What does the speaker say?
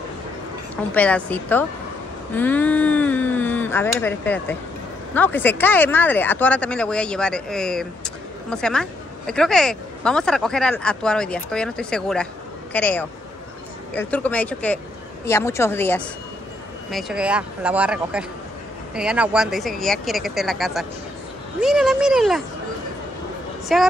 Un pedacito. A ver, espérate. No, que se cae, madre. A Tuara también le voy a llevar. ¿Cómo se llama? Creo que vamos a recoger a Tuara hoy día. Todavía no estoy segura. Creo. El turco me ha dicho que ya muchos días. Me ha dicho que ya la voy a recoger. Ya no aguanta. Dice que ya quiere que esté en la casa. Mírenla, mírenla. Se agarró.